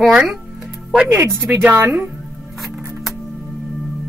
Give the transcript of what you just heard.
What needs to be done?